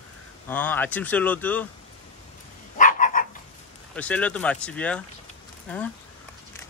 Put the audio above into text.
아침 샐러드? 샐러드 맛집이야? 어?